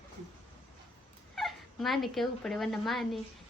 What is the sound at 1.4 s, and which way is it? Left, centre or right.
A woman's voice, centre.